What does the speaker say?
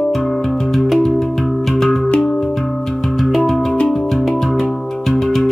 (no speech)